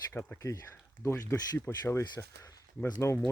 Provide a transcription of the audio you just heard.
Такий дощ, дощі почалися. Ми знову.